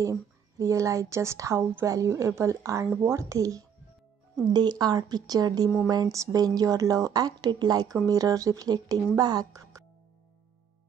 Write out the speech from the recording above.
Realize just how valuable and worthy they are. Picture the moments when your love acted like a mirror reflecting back.